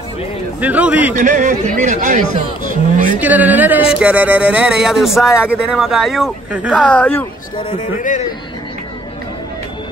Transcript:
Lil Rudy. Ya tú sabes, aquí tenemos a Caillou. Caillou.